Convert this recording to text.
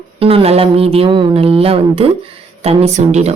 இன்னும் நல்லா மீதியும் நல்லா வந்து தண்ணி சுண்டிடும்.